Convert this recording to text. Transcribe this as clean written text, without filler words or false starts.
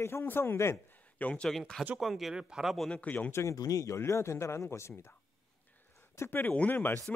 형성된 영적인 가족 관계를 바라보는 그 영적인 눈이 열려야 된다는 것입니다. 특별히 오늘 말씀을